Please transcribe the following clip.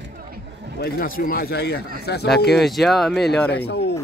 O Ed nas filmagens aí. Acessa Daqui uns dias melhor aí.